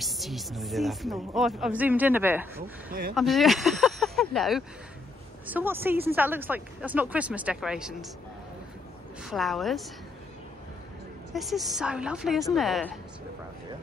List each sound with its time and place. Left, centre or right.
0.0 s speech: centre
2.9 s speech: right
3.2 s speech: centre
9.2 s speech: centre
11.3 s speech: centre